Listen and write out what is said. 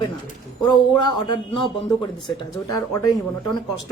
না, ওরা ওরা অর্ডার নেওয়া বন্ধ করে দিচ্ছে এটা, যে ওটা আর অর্ডারই নিব না, ওটা অনেক কষ্ট।